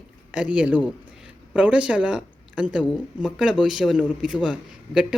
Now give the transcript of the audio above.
ಅರಿಯಲು. ಪ್ರೌಢಶಾಲಾ ಹಂತವು ಮಕ್ಕಳ ಭವಿಷ್ಯವನ್ನು ರೂಪಿಸುವ ಘಟ್ಟ.